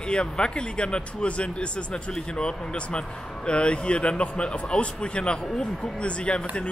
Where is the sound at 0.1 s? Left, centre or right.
Left.